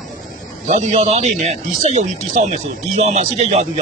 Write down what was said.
ရွာသူရွာသားတွေနဲ့ ဒီစက်ရုံကြီးတည်ဆောက်မယ်ဆို ဒီရွာမှာရှိတဲ့ရွာသူ